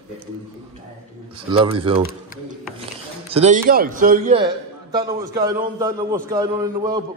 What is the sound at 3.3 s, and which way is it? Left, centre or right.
A man's voice, right.